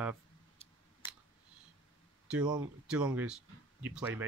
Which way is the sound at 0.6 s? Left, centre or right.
Centre.